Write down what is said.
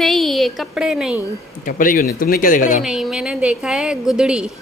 नहीं, ये कपड़े नहीं। कपड़े क्यों नहीं? तुमने क्या देखा था? नहीं, मैंने देखा है गुदड़ी।